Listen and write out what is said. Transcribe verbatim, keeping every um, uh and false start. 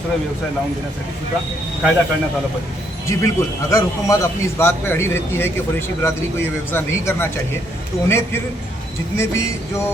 दुसरा व्यवसाय लावून देण्यासाठी सुद्धा कायदा करण्यात आला पाहिजे. जी बिल्कुल, अगर हुकूमत अपनी इस बात पे अड़ी रहती है कि कुरैशी बरादरी को ये व्यवसाय नहीं करना चाहिए, तो उन्हें फिर जितने भी जो।